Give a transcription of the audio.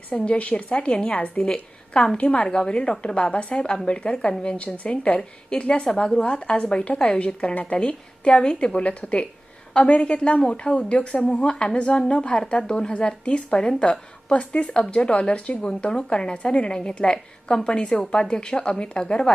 संजय शिरसाट यांनी आज दिले. कामठी मार्गावरील डॉ. बाबासाहेब आंबेडकर कन्व्हेन्शन सेंटर इथल्या सभागृहात आज बैठक आयोजित करण्यात आली, त्यावेळी ते बोलत होते. अमेरिकेतला मोठा उद्योग समूह अमेझॉननं भारतात 2030 पर्यंत 35 अब्ज डॉलर्सची गुंतवणूक करण्याचा निर्णय घेतलाय. कंपनीचे उपाध्यक्ष अमित अगरवाल.